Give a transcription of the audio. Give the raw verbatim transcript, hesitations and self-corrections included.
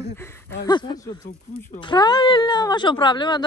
Правильно, ҳамашон проблема.